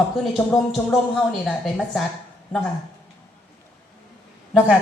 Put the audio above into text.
คือในชมรมเฮานี่แหละได้มาจัดเนาะค่ะ เนาะค่ะ